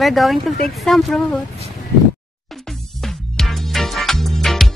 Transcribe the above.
We're going to pick some fruits.